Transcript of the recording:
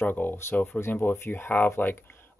Struggle. So for example, if you have like